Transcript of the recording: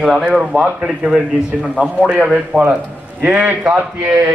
நீங்கள் அனைவரும் வாக்களிக்க வேண்டிய சின்னம் நம்முடைய வேட்பாளர் ஏ கார்த்திகேய.